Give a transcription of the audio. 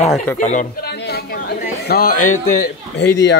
Ay, qué calor. No, Heidi.